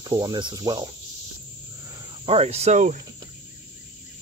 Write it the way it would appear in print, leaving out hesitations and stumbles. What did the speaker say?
Pull on this as well. All right, so.